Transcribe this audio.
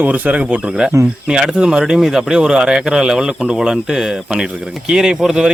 ஒரு சிறகு போட்டிருக்கிறேன். நீ அடுத்தது மறுபடியும் இது அப்படியே ஒரு அரை ஏக்கர் லெவலில் கொண்டு போகலான்ட்டு பண்ணிட்டு இருக்கிறேங்க. கீரையை பொறுத்த வரைக்கும்.